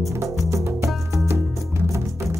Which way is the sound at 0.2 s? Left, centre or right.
Right.